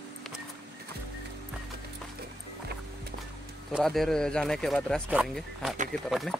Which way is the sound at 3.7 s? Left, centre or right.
Centre.